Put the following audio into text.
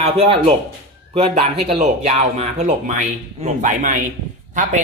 เพื่อหลบเพื่อดันให้กระโหลกยาวมาเพื่อหลบไมค์หลบสายไมค์ถ้าเป็น